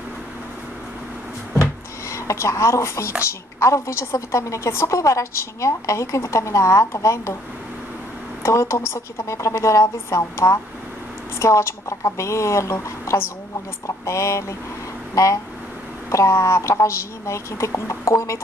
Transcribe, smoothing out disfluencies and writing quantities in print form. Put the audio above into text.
Aqui, a Arovit. Arovit, essa vitamina aqui é super baratinha, é rica em vitamina A, tá vendo? Então eu tomo isso aqui também pra melhorar a visão, tá? Isso aqui é ótimo pra cabelo, pras unhas, pra pele, né? Pra vagina aí, quem tem um corrimento.